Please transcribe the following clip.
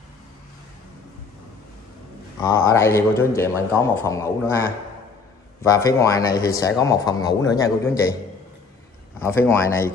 Ở đây thì cô chú anh chị mình có một phòng ngủ nữa ha. Và phía ngoài này thì sẽ có một phòng ngủ nữa nha cô chú anh chị. Ở phía ngoài này.